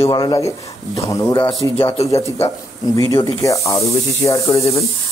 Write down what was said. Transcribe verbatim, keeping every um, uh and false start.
ভালো লাগে ধনু রাশির জাতক জাতিকা ভিডিওটিকে আরও বেশি শেয়ার করে দেবেন।